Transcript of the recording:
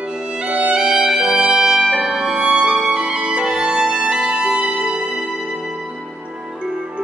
(no speech)